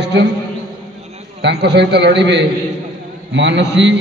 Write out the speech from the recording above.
ତାଙ୍କ ସହିତ ଲଢ଼ିବେ ମାନସୀ।